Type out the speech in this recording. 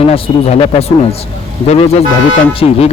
महिना सुरू झाल्यापासूनच दररोजच भाविकांची रीघ.